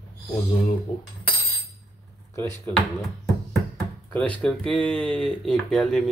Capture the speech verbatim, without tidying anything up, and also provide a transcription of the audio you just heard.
और दोनों को क्रश कर दूँगा। क्रश करके एक प्याले में।